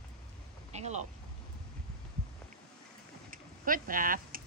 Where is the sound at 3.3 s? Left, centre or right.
Right.